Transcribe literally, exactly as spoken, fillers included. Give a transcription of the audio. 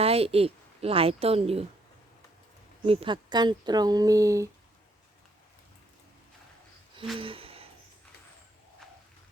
ได้อีกหลายต้นอยู่ มีผักกั้นตรงมี